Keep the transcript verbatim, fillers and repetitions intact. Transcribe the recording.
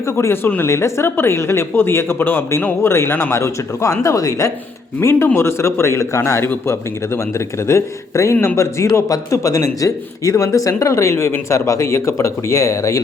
இருக்கக்கூடிய சூழ்நிலையில் சிறப்பு ரயில்கள் எப்போது இயக்கப்படும் அப்படின்னு ஒவ்வொரு ரயிலாக நம்ம அறிவிச்சிட்டு இருக்கோம். அந்த வகையில் மீண்டும் ஒரு சிறப்பு ரயிலுக்கான அறிவிப்பு அப்படிங்கிறது வந்திருக்கிறது. Train number zero பத்து பதினஞ்சு. இது வந்து சென்ட்ரல் ரயில்வேவின் சார்பாக இயக்கப்படக்கூடிய ரயில்.